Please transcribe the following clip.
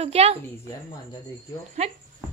क्या? प्लीज यार मान जा, देखियो। हट।